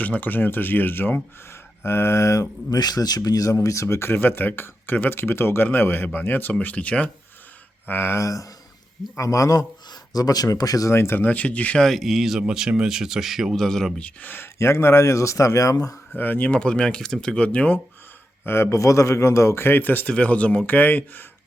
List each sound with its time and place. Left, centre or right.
0.0 s speech: left
2.6 s speech: left; by 7.1 s centre
7.9 s speech: left
8.2 s speech: left
10.9 s speech: left
11.2 s speech: centre
11.8 s speech: centre
14.0 s speech: left
16.1 s speech: left
16.6 s speech: centre
18.4 s speech: left